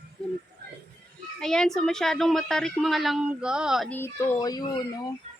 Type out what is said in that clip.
Ganito. Ayan, so masyadong matarik mga langga dito. Ayun, oh.